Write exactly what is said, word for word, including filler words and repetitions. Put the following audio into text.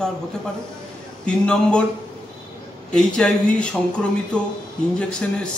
হতে পারে। তিন নম্বর, এইচআইভি সংক্রমিত ইঞ্জেকশনের।